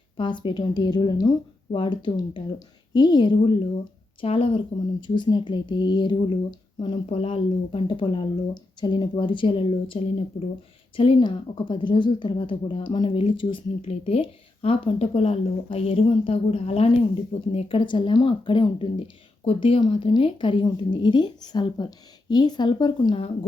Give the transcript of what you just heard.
Phosphate వంటి ఎరువులను వాడుతూ ఉంటారు. ఈ ఎరువుల్లో చాలా వరకు మనం చూసినట్లయితే ఈ ఎరువులు మనం పొలాల్లో, పంట పొలాల్లో చల్లినప్పుడు, వరి చేలల్లో చల్లినప్పుడు, చల్లిన ఒక 10 రోజుల తర్వాత కూడా మనం వెళ్ళి చూసినట్లయితే ఆ పంట పొలాల్లో ఆ ఎరువు అంతా కూడా అలానే ఉండిపోతుంది. ఎక్కడ చల్లామో అక్కడే ఉంటుంది, కొద్దిగా మాత్రమే కరిగి ఉంటుంది. ఇది సల్ఫర్. ఈ సల్ఫర్కున్న.